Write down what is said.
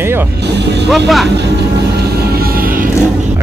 Aí, ó. Opa!